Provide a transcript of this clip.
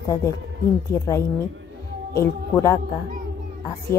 Del Inti Raymi, el curaca hacía.